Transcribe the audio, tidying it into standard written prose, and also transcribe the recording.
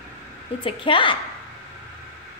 It's a cat.